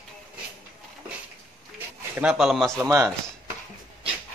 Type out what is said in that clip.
Kenapa lemas-lemas?